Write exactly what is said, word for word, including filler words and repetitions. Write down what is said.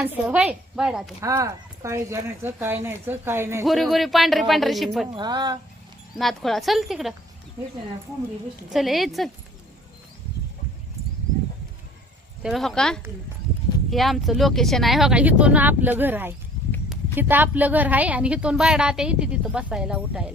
माणसं होय बायडा ते. हा, काय जाण्याचं काय न्यायचं काय नाही. गोरी गोरी पांढरी पांढरी शिपट. हा. नातखोळा, चल तिकडं. हेच आहे ना, कोंबडी बसली. चल ए चल. तर हो का, हे आमचं लोकेशन आहे. हो का, इथून आपलं घर आहे, इथं आपलं घर आहे आणि इथून बायडा ते इथे तिथं बसायला उठायला.